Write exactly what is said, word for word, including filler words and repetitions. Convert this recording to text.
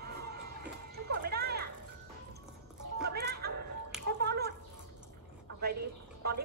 มันกดไม่ได้อ่ะ กดไม่ได้ เอาโอปอหลุด เอาไงดี ตอนนี้